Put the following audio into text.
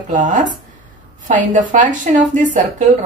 Class, find the fraction of the circle.